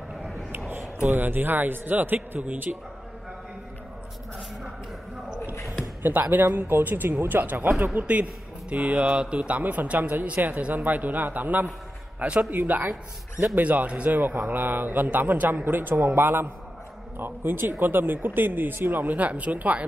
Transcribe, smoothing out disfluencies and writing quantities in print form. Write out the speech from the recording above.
Phương án thứ hai rất là thích thưa quý anh chị. Hiện tại bên em có chương trình hỗ trợ trả góp cho Custin thì từ 80% giá trị xe, thời gian vay tối đa 8 năm, lãi suất ưu đãi nhất bây giờ thì rơi vào khoảng là gần 8% cố định trong vòng 3 năm. Đó, quý anh chị quan tâm đến Custin thì xin lòng liên hệ với số điện thoại.